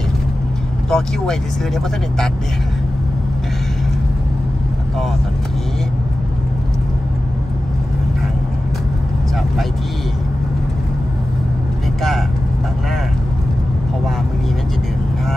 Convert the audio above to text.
ต่อคิวไว้ซื่อๆ เดี๋ยวบ่ทันได้ตัดเด้ แล้วก็ตอนนี้เดินทางจะไปที่เมกาบางนา เพราะว่ามื้อนี้แม่นจะเดินท